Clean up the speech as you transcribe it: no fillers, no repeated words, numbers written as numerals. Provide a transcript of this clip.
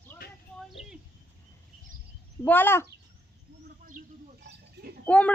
बोला. कोंबड.